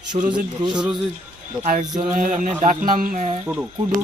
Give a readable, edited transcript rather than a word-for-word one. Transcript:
সুরজিৎ ঘোষ, সুরজিৎ, আরেকজনের এমনি ডাক নাম কুডু।